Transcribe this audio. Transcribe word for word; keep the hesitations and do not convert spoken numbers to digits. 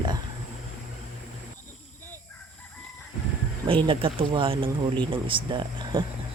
May nagkatuwaan ng huli ng isda.